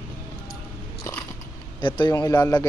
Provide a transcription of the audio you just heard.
Ito yung ilalagay.